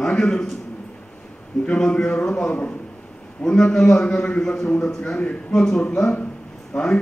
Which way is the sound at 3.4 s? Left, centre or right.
Centre.